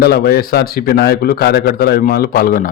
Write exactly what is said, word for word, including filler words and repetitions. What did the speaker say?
మండల వైఎస్ఆర్సీపీ నాయకులు, కార్యకర్తలు, అభిమానులు పాల్గొన్నారు.